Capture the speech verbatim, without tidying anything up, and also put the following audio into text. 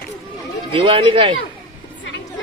दिवा आणि काय?